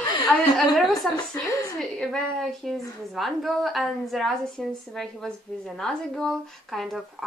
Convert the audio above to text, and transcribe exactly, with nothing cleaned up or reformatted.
I, uh, there were some scenes where he's with one girl, and there are other scenes where he was with another girl, kind of.